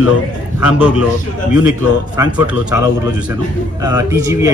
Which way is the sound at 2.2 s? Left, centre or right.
Centre.